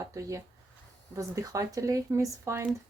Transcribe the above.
Є воздыхателей Miss Fine.